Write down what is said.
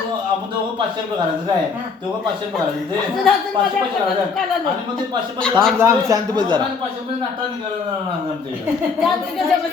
आपण दोघं 500 रुपये घालायचं काय, दोघं 500 रुपये घालायचं ते 500 500 घालायचं आणि मग ते 500 500 थांब, थांब, शांत बस जरा. 500 रुपये नाश्ता निघाला. त्यांचं कसं.